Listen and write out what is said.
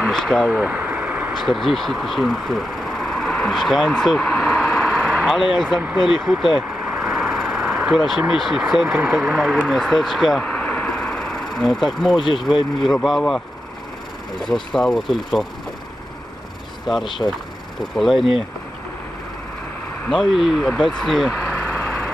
Mieszkało 40 tysięcy mieszkańców, ale jak zamknęli hutę, która się mieści w centrum tego małego miasteczka, tak młodzież wyemigrowała, zostało tylko starsze pokolenie. No i obecnie